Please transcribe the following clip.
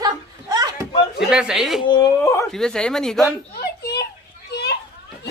สิไปใส่ โอ้ย สิไปใส่มานี่ก่อน โอ้ยจริงจริง